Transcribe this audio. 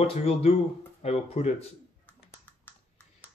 What we will do, I will put it.